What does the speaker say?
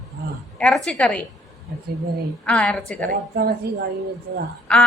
ഇറച്ചിക്കറി. ഇറച്ചിക്കറി. ആ, ഇറച്ചിക്കറി. പോത്തിറച്ചി കറി വെച്ചതാ. ആ.